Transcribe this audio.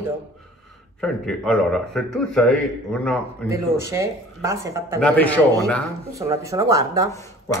Senti, allora, se tu sei una veloce, base fatta una peciona. Non sono una peciona, guarda.